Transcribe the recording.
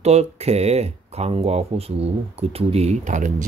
어떻게 강과 호수 그 둘이 다른지.